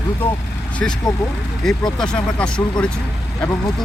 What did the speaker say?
দ্রুত শেষ করব এই প্রত্যাশা আমরা কাজ শুরু করেছি এবং নতুন।